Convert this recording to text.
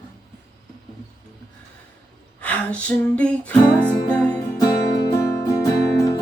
หากฉันได้ขอสิ่งใด